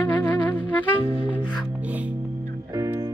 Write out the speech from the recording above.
(no speech)